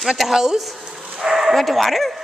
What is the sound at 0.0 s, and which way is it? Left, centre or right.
Speech, centre.